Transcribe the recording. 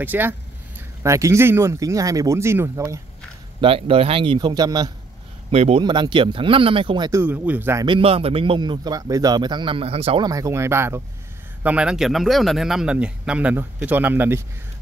Sạch sẽ. Này kính zin luôn, kính 214 zin luôn các bác nhé. Đấy, đời 2014 mà đăng kiểm tháng 5 năm 2024. Ui, dài mênh mông và mênh mông luôn các bạn. Bây giờ mới tháng 5, tháng 6 năm 2023 thôi. Dòng này đăng kiểm 5,5 một lần hay 5 lần nhỉ? 5 lần thôi, cứ cho 5 lần đi.